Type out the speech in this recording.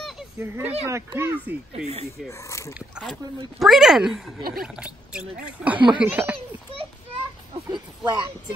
Your hair's not crazy, crazy hair. How can we Breeden! Oh my God. It's flat.